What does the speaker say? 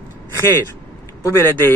Xeyr, bu belə deyil.